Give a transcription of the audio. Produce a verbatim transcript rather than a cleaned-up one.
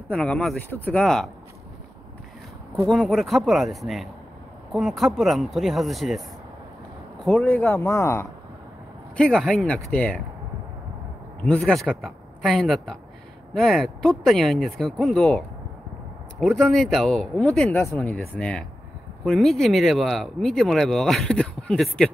ったのが、まず一つが、ここのこれカプラーですね。このカプラーの取り外しです。これがまあ、手が入んなくて、難しかった。大変だった。で、取ったにはいいんですけど、今度、オルタネーターを表に出すのにですね、これ見てみれば、見てもらえばわかると思うんですけど、